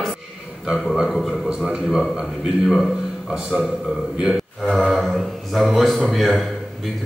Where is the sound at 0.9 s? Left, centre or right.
Centre.